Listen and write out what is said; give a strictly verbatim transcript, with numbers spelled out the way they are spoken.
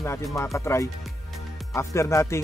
Natin mga katry. After nating